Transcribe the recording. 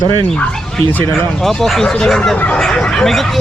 Ito rin, 15 na lang. Opo, 15 na lang din. May